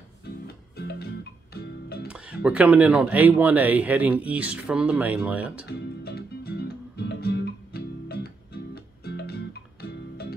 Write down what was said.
We're coming in on A1A, heading east from the mainland.